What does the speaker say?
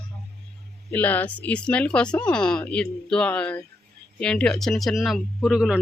ఇలా ఈ స్మెల్ కోసం ఈ ఏంటి చిన్న చిన్న పురుగులు.